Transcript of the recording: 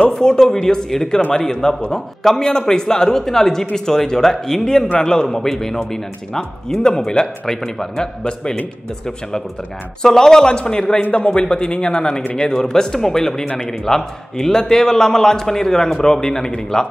Photo videos எடுக்கிற மாதிரி இருந்தா போதும். கம்மியான பிரைஸ்ல 64 GB ஸ்டோரேஜோட இந்தியன் பிராண்ட்ல ஒரு மொபைல் வேணும் அப்படின்னு நினைச்சீங்கன்னா இந்த மொபைலை ட்ரை பண்ணி பாருங்க. Best by link டிஸ்கிரிப்ஷன்ல கொடுத்துருக்கேன். So lava launch பண்ணியிருக்கிற இந்த மொபைல் பத்தி நீங்க என்ன நினைக்கிறீங்க? இது ஒரு பெஸ்ட் மொபைல் அப்படின்னு நினைக்கிறீங்களா, இல்ல தேவையில்லாம லான்ச் பண்ணியிருக்காங்க ப்ரோ அப்படின்னு நினைக்கிறீங்களா?